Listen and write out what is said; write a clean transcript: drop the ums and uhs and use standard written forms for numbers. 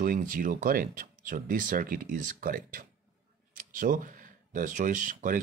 Showing zero current. So this circuit is correct. So the correct